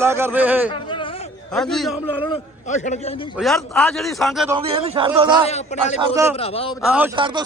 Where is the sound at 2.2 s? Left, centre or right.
Left.